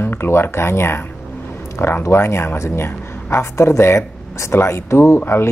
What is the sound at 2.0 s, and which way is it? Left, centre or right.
Speech, left.